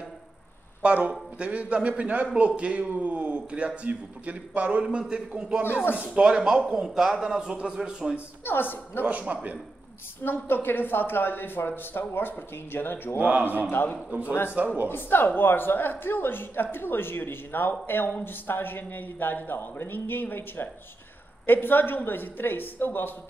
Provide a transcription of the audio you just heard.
Parou. Teve, na minha opinião, é bloqueio criativo, porque ele parou, ele manteve, contou a mesma Não, assim, história mal contada nas outras versões. Não, assim, não, Eu acho uma pena. Não tô querendo falar do trabalho dele fora do Star Wars, porque Indiana Jones e tal. Não, não, não. Estamos falando de Star Wars. Star Wars, a trilogia original é onde está a genialidade da obra. Ninguém vai tirar isso. Episódio 1, 2 e 3, eu gosto.